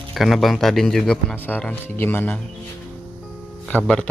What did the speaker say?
Karena Bang Tadin juga penasaran sih gimana kabar.